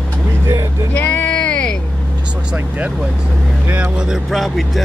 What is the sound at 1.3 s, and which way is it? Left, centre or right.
Vehicle, centre.